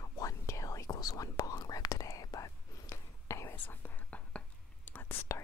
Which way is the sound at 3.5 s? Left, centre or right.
Left.